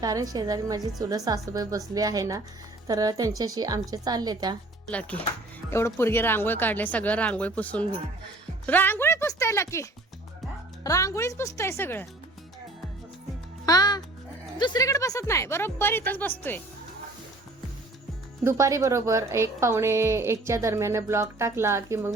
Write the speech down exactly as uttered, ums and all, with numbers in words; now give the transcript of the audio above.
कारण शेजारी माझी चुलत सासूबाई बसली आहे ना, तर त्यांच्याशी आमचे चालले त्या. लकी एवढं पुरगी रांगोळी काढले, सगळं रांगोळी पुसून घे. रांगोळी पुसतय लकी, रांगोळीच पुसतय सगळं. हा, दुसरीकडे बसत नाही, बरोबर इथंच बसतोय. दुपारी बरोबर एक पावणे एकच्या दरम्यान ब्लॉग टाकला की मग.